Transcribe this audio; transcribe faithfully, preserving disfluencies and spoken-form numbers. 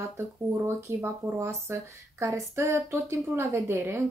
Cu rochii vaporoasă, care stă tot timpul la vedere.